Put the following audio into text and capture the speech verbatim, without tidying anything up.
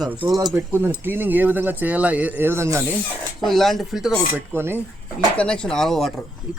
Solar పెట్టుకుని దాన్ని cleaning ఏ విధంగా చేయాలా, ఏ ఏ విధంగా అని. సో ఇలాంటి ఫిల్టర్ ఒకటి పెట్టుకొని ఈ connection RO water ఈ.